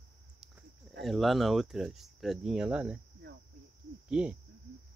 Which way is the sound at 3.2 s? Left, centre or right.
Right.